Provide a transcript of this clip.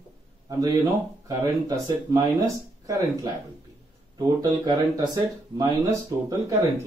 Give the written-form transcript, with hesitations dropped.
ಅಂದ್ರೆ ಏನು? Current asset minus current liability, total current asset minus total current.